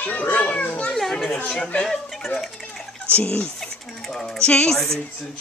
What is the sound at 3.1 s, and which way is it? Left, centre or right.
Speech, centre.